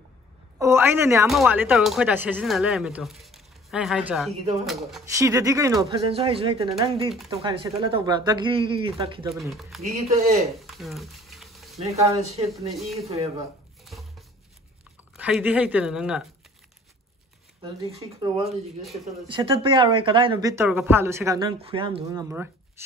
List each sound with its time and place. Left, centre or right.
0.6 s speech: centre
5.3 s speech: centre
10.0 s speech: right
10.7 s a sound: centre
11.8 s speech: right
12.5 s speech: centre
13.9 s a sound: centre
15.1 s speech: centre
17.9 s speech: centre